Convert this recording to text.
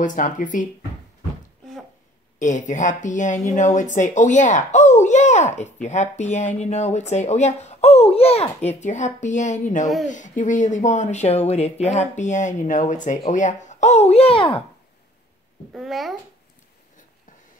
It, stomp your feet. If you're happy and you know it, say, oh yeah, oh yeah. If you're happy and you know it, say, oh yeah, oh yeah. If you're happy and you know it, you really want to show it. If you're happy and you know it, say, oh yeah, oh yeah.